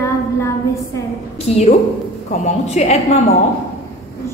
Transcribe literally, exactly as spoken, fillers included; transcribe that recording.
Lave la vaisselle. Kiro, comment tu aides maman?